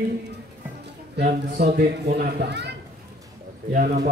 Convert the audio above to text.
Dan Sodik Monata. Ya, nampak.